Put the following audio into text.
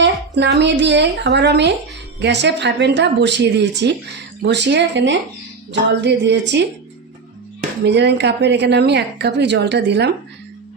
নামিয়ে দিয়ে আবার আমি গ্যাসে ফ্রাই প্যানটা বসিয়ে দিয়েছি। বসিয়ে এখানে জল দিয়ে দিয়েছি। মেজারিং কাপের এখানে আমি 1 কাপই জলটা দিলাম।